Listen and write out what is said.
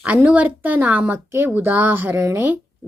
ಅನ್ವರ್ಥನಾಮಕ್ಕೆ ಉದಾಹರಣೆ.